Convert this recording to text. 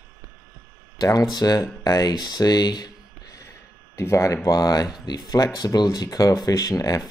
Delta AC divided by the flexibility coefficient